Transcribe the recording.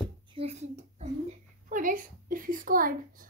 And for this, if you subscribe.